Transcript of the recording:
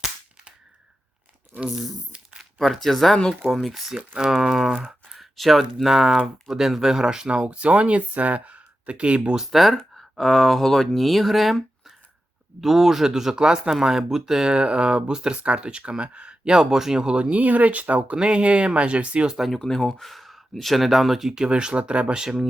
Партизан у коміксі. Ще один виграш на аукціоні — це такий бустер "Голодні ігри". Дуже-дуже класна має бути бустер з карточками. Я обожнюю "Голодні ігри", читав книги, майже всі. Останню книгу, що недавно тільки вийшла, треба ще мені.